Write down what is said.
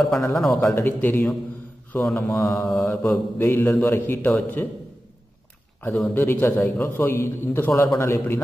பேனல்லாம் நமக்கு ஆல்ரெடி தெரியும். ஸோ நம்ம இப்போ வெயிலேருந்து வர ஹீட்டை வச்சு அது வந்து ரீசார்ஜ் ஆகிக்கிறோம். ஸோ இந்த சோலார் பேனல் எப்படின்னா,